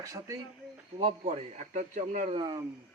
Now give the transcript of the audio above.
একসাথেই প্রভাব করে। একটা হচ্ছে আপনার।